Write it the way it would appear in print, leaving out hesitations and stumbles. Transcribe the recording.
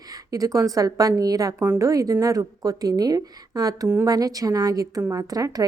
ಇದಕ್ಕೊಂದು ಸ್ವಲ್ಪ ನೀರು ಹಾಕ್ಕೊಂಡು ಇದನ್ನು ರುಬ್ಕೋತೀನಿ. ತುಂಬಾ ಚೆನ್ನಾಗಿತ್ತು ಮಾತ್ರ. ಟ್ರೈ.